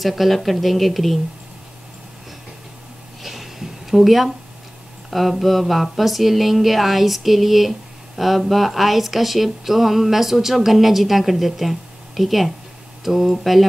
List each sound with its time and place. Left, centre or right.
0.0 s speech: centre
3.2 s a sound: centre
5.1 s speech: centre